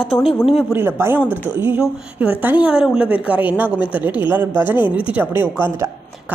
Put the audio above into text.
பார்த்த உடனே ஒன்றுமே புரியல, பயம் வந்துடுது. ஐயோ இவர் தனியாக வேற உள்ளே போயிருக்காரு, என்ன ஆகுமே சொல்லிட்டு எல்லாரும் பஜனையை நிறுத்திட்டு அப்படியே உட்காந்துட்டா.